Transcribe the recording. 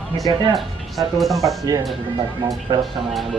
Ngecatnya satu tempat? Iya, satu tempat. Mau pelek sama.